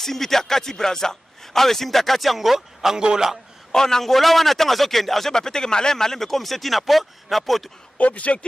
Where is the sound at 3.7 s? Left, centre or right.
Centre.